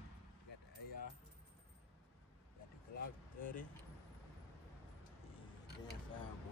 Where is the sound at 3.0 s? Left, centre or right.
Centre.